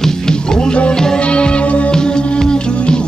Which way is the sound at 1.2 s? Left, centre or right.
Left.